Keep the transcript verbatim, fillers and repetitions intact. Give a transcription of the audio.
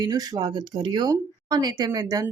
સ્વાગત કર્યું અને તેમને ધન.